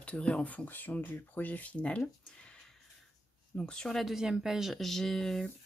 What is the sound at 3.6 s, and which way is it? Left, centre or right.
Speech, centre.